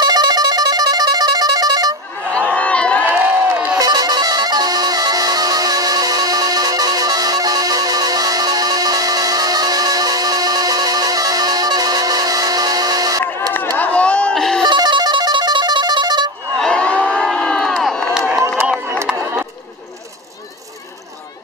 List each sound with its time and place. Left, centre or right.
0.0 s music: right
2.5 s crowd: centre
3.1 s crowd: right
3.7 s music: right
13.5 s a sound: left; by 14.6 s centre
14.6 s music: right
16.5 s crowd: centre
19.1 s a sound: centre